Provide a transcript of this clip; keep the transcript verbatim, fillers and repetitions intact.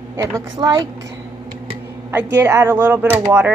It looks like. I did add a little bit of water.